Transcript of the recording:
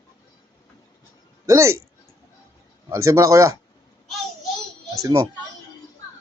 Dali! Alisin mo na, kuya. Alisin mo.